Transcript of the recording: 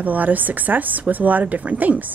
A lot of success with a lot of different things.